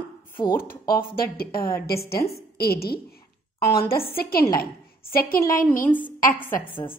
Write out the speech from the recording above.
Fourth of the distance AD on the second line. Second line means x-axis.